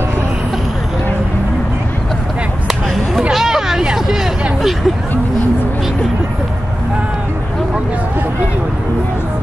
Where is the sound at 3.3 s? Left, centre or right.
Centre.